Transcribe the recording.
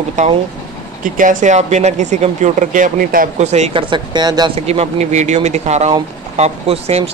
बताऊं कि कैसे आप बिना किसी कंप्यूटर के अपनी टैब को सही कर सकते हैं। जैसे कि मैं अपनी वीडियो में दिखा रहा हूं आपको सेम।